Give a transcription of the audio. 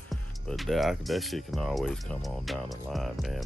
But that shit can always come on down the line, man.